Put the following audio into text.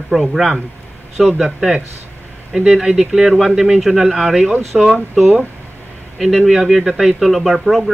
Program, solve.text. And then I declare one-dimensional array also, 2. And then we have here the title of our program.